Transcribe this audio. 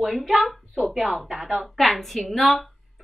文章所表达的感情呢？